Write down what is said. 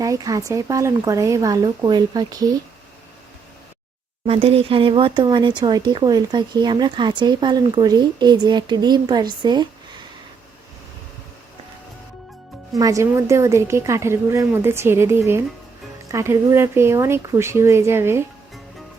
তাই খাঁচায় পালন করাই ভালো কোয়েল পাখি। আমাদের এখানে বর্তমানে 6টি কোয়েল পাখি আমরা খাঁচাই পালন করি। এই যে একটি ডিম পারছে। মাঝে মধ্যে ওদেরকে কাঠের গুঁড়ার মধ্যে ছেড়ে দিবেন, কাঠের গুঁড়া পেয়ে অনেক খুশি হয়ে যাবে।